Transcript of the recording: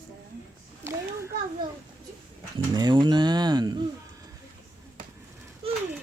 네오가 왜 없지? 네오는.